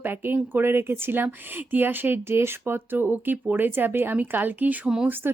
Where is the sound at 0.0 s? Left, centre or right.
Right.